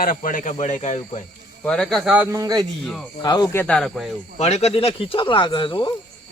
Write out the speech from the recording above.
તારે પડે કે બડે કા એવું કોઈ? પરેકા ખાવા મંગાઈ દઈએ. ખાવું કે તારે કોઈ એવું? પડે કદી ના ખીચા લાગે છે.